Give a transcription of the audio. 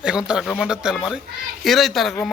এখন তারেক রহমানের তেল মারে, এরাই তারেক রহমান।